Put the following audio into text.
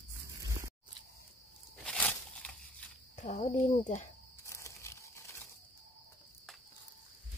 ขาวดินจ้ะ